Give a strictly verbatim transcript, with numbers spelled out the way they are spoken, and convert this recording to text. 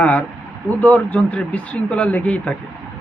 উদর যন্ত্রের বিশৃঙ্খলা লেগেই থাকে।